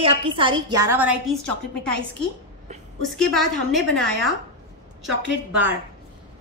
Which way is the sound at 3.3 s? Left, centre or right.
Centre.